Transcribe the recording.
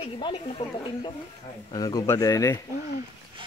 Gibalik na pagpatindog. Ano guba din eh?